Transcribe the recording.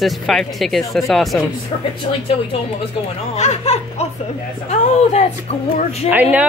There's 5 tickets. That's awesome. Originally, until we told him what was going on. Awesome. Oh, that's gorgeous. I know.